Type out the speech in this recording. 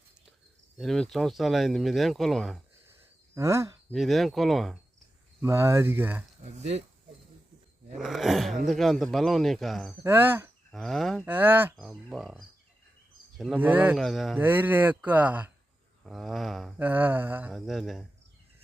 8 సంవత్సరాలు అయింది. మీదేం కులమా? ఆ? మీదేం కులమా? మాదిగా. అందుకే అంత బలం నీకా? ఆ? ఆ? ఆ? అబ్బా, చిన్న బలం కదా. ధైర్యం ఎక్కువ. ఆ, ఆ. అదేలే.